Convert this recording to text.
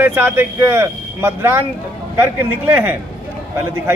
साथ एक मतदान करके निकले हैं, पहले दिखाई।